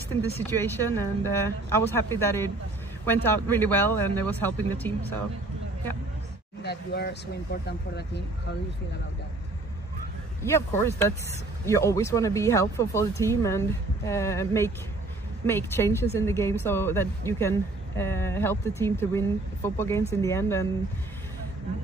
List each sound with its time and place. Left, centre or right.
0.4 s speech: centre
6.6 s speech: left
10.4 s speech: centre